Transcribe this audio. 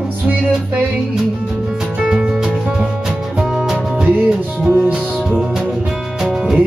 Sweeter face. This whisper.